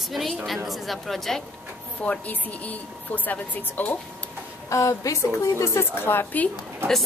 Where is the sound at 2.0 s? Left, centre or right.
Left.